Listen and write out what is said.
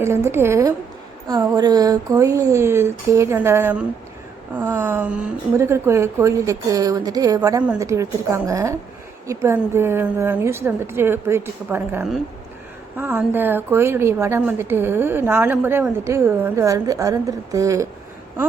இதில் வந்துட்டு ஒரு கோயில் தேர், அந்த முருகர் கோயிலுக்கு வந்துட்டு வடம் வந்துட்டு இழுத்துருக்காங்க. இப்போ அந்த நியூஸில் வந்துட்டு போயிட்டுருக்கு பாருங்கள். அந்த கோயிலுடைய வடம் வந்துட்டு 4 முறை வந்துட்டு வந்து அறுந்துருது.